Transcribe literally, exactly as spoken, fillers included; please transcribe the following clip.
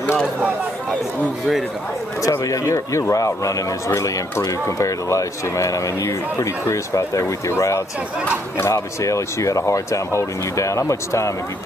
Lost, but I, we was ready though. Toby, your, your route running has really improved compared to last year, man. I mean, you're pretty crisp out there with your routes, and, and obviously L S U had a hard time holding you down. How much time have you